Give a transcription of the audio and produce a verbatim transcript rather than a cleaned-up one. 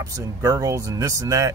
and gurgles and this and that.